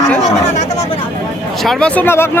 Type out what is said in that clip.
ষাট বছর না বকনা?